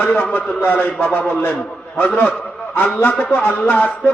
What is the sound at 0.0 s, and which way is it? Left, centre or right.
A man's voice, left.